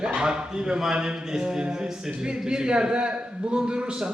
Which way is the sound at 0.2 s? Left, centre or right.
Centre.